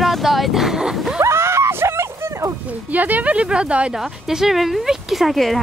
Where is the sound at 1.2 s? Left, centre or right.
Right.